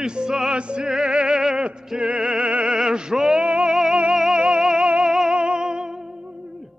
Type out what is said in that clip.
Соседке жаль.